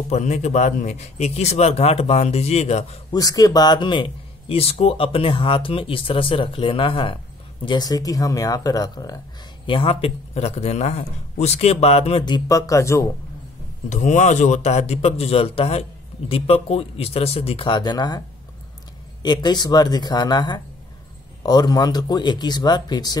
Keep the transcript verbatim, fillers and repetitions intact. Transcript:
पढ़ने के बाद में इक्कीस बार गांठ बांध दीजिएगा। उसके बाद में इसको अपने हाथ में इस तरह से रख लेना है, जैसे कि हम यहाँ पे रख रहे हैं, यहाँ पे रख देना है। उसके बाद में दीपक का जो धुआं जो होता है, दीपक जो जलता है, दीपक को इस तरह से दिखा देना है, इक्कीस बार दिखाना है और मंत्र को इक्कीस बार फिर से।